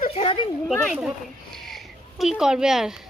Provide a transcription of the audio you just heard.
সারাদিন ঘুমাই থাকে। কি করবে আর?